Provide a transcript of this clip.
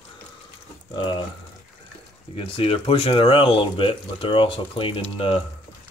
You can see they're pushing it around a little bit, but they're also cleaning.